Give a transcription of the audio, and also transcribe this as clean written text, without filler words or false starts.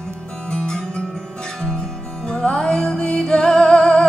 Well, I'll be down.